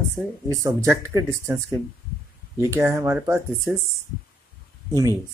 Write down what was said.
से इस ऑब्जेक्ट के डिस्टेंस के, ये क्या है हमारे पास, this is image.